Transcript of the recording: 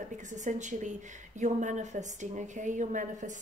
Because essentially you're manifesting, okay? You're manifesting.